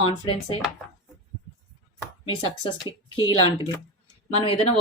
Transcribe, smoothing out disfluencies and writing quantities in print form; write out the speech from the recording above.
కాన్ఫిడెన్సే మీ సక్సెస్కి కీ లాంటిది. మనం ఏదైనా.